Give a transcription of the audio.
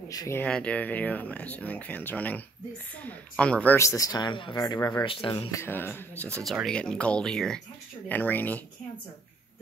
Yeah, I do a video of my ceiling fans running. On reverse this time. I've already reversed them since it's already getting cold here and rainy.